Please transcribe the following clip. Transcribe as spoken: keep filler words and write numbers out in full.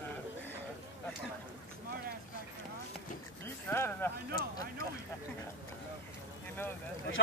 Smart ass back there, huh? He said it. I know, I know he did. You know that.